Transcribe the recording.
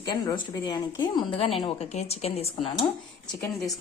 Chicken roast బిర్యానీకి ముందుగా నేను 1 కేజీ చికెన్ తీసుకున్నాను. చికెన్.